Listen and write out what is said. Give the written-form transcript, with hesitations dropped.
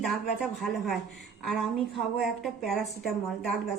দাঁত ব্যথা ভালো হয়। আর আমি খাবো একটা প্যারাসিটামল, দাঁত ব্যথা।